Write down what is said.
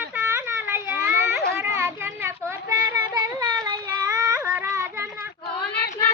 తానలయ్యా ఓ రాజన్న, కొబ్బరి బెల్లాలయ్యా ఓ రాజన్న. కోనట్ల.